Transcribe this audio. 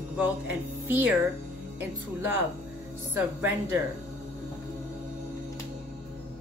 Growth and fear into love. Surrender.